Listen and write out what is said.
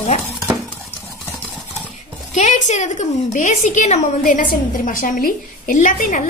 Cake செய்யறதுக்கு பேசிக்கே நம்ம வந்து என்ன செய்யணும் தெரியுமா ஷாமிலி? எல்லாத்தையும் நல்லா